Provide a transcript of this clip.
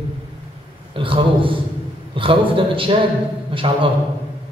الخروف. الخروف ده متشال مش على الأرض.